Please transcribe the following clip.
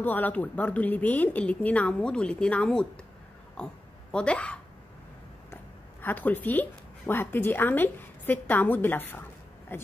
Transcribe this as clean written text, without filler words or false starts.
على طول، برضو اللي بين الاتنين عمود والاتنين عمود اهو، واضح؟ طيب هدخل فيه وهبتدي اعمل 6 عمود بلفة. ادي.